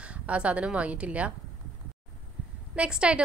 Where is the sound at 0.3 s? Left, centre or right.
Right.